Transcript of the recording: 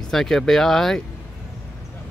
You think it'll be all right?